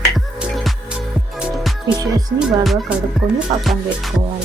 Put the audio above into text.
ఫిషెస్ని బాగా కడుక్కొని పక్కన పెట్టుకోవాలి.